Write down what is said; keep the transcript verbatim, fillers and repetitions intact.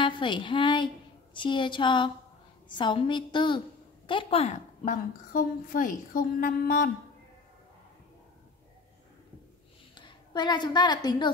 ba phẩy hai chia cho sáu mươi tư, kết quả bằng không phẩy không năm mol. Vậy là chúng ta đã tính được.